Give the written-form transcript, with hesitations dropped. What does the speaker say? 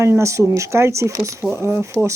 Суміш кальцій, фосфор.